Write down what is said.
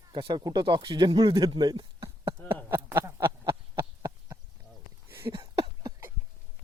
कशा कुठंच ऑक्सिजन मिळू देत नाहीत.